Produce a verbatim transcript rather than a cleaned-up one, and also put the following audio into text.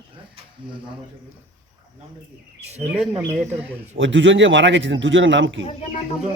ছেলের না মেয়েটার বলছি? ওই দুজন যে মারা গেছেন, দুজনের নাম কি? দুজন।